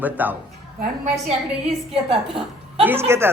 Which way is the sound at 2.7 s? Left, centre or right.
Centre.